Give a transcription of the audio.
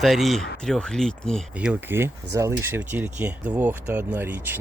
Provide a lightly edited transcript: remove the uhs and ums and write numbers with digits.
Старі трьохлітні гілки, залишив тільки двох- та однорічні.